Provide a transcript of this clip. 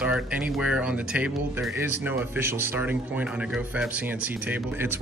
Start anywhere on the table. There is no official starting point on a gofab CNC table. It's